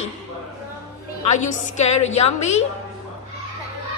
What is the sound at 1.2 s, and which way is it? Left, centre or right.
Speech, left.